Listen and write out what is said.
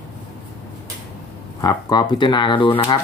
ครับก็พิจารณากันดูนะครับ